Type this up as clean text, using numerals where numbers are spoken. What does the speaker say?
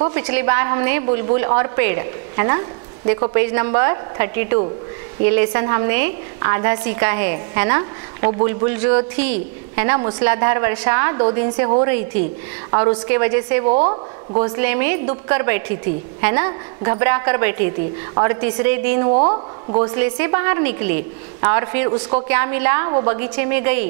तो पिछली बार हमने बुलबुल और पेड़, है ना, देखो पेज नंबर 32, ये लेसन हमने आधा सीखा है, है ना। वो बुलबुल जो थी, है ना, मूसलाधार वर्षा 2 दिन से हो रही थी और उसके वजह से वो घोंसले में दुब कर बैठी थी, है ना, घबरा कर बैठी थी। और तीसरे दिन वो घोंसले से बाहर निकली और फिर उसको क्या मिला, वो बगीचे में गई।